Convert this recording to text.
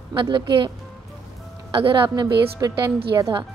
मतलब कि अगर आपने बेस पे 10 किया था।